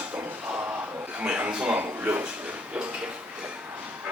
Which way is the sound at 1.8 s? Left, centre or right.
Right.